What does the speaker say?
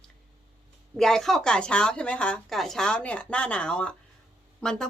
ยายเข้ากะเช้าใช่ไหมคะกะเช้าเนี่ยหน้าหนาวอ่ะ มันต้อง